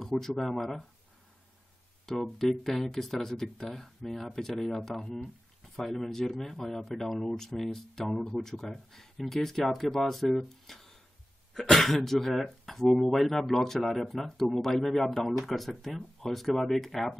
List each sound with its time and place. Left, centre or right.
0.0 s speech: centre
2.1 s speech: centre
5.8 s speech: centre